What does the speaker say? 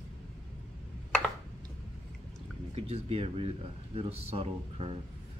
And it could just be a little subtle curve.